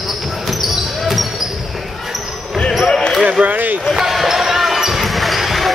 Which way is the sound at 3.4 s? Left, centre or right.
Right.